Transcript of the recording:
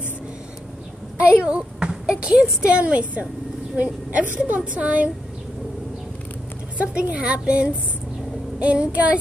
I can't stand myself. When every single time something happens, and guys.